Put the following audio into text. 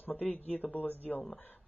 Смотреть, где это было сделано.